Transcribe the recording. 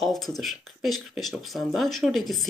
6'dır. 45 45 90'dan şuradaki